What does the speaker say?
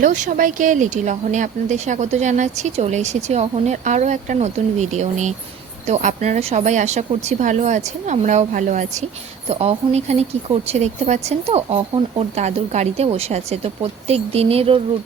Hello সবাইকে, little অহনে আপনাদের স্বাগত জানাচ্ছি। চলে এসেছি অহনের আরও একটা নতুন ভিডিও নিয়ে। তো আপনারা সবাই আশা করছি ভালো আছেন, আমরাও ভালো আছি। তো অহন এখানে কি করছে দেখতে পাচ্ছেন তো, অহন ওর দাদুর গাড়িতে বসে আছে। তো প্রত্যেক দিনের ওর।